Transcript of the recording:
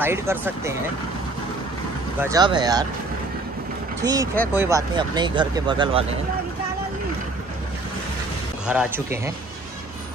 Ride कर सकते हैं। गजब है यार। ठीक है, कोई बात नहीं, अपने ही घर के बगल वाले हैं। घर आ चुके हैं।